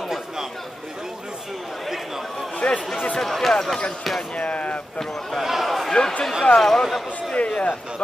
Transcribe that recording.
6:55 окончания второго тайма. Любченко, ворота пустые.